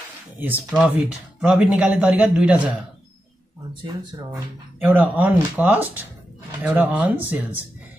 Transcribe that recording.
Yes profit निकाल्ने तरिका दुईटा छ, एउटा अन कस्ट, एउटा अन सेल्स।